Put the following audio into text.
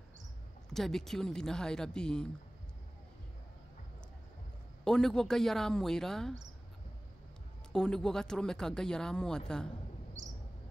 Jabikiun vinahairabi. Ũũ nĩguo Ngai aramwĩra, ũũ nĩguo gatũrũme ka Ngai aramwatha.